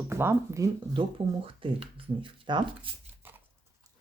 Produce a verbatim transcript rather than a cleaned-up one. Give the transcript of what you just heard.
Вам він допомогти зміг. Так?